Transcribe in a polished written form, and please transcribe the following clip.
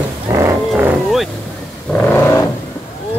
โอ้ย